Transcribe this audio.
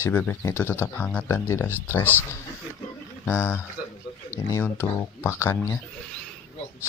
Si bebeknya itu tetap hangat dan tidak stres. Nah, ini untuk pakannya.